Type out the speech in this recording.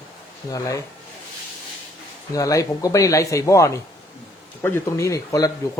เหงื่อไหล เหงื่อไหลผมก็ไม่ได้ไหลใส่หม้อนี่ ก็อยู่ตรงนี้นี่คนละอยู่